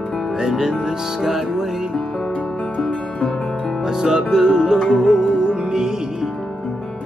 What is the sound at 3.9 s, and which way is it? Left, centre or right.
Music, centre.